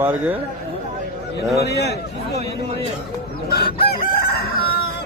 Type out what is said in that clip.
వారికి.